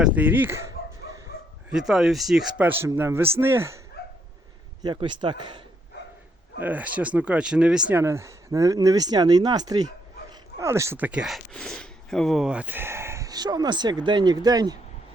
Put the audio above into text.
Рік. Вітаю всіх з першим днем весни. Якось так, чесно кажучи, не весняний настрій. Але що таке? Вот. Що у нас як день, як день.